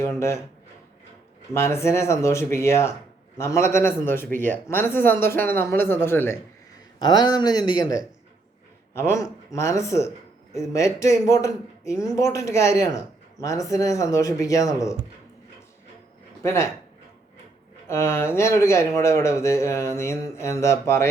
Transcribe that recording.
കൊണ്ട് മനസ്സിനെ സന്തോഷിപ്പിക്കുക, നമ്മളെ തന്നെ സന്തോഷിപ്പിക്കുക. മനസ്സ് സന്തോഷമാണ്, നമ്മൾ സന്തോഷമല്ലേ? അതാണ് നമ്മൾ ചിന്തിക്കേണ്ടത്. അപ്പം മനസ്സ് ഏറ്റവും ഇമ്പോർട്ടൻറ്റ് കാര്യമാണ് മനസ്സിനെ സന്തോഷിപ്പിക്കുക എന്നുള്ളത്. പിന്നെ ഞാനൊരു കാര്യം കൂടെ ഇവിടെ നീ എന്താ പറയുക.